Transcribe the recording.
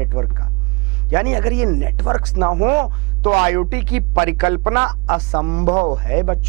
Network का। यानी अगर ये नेटवर्क्स ना हो तो आईओटी की परिकल्पना असंभव है बच्चों।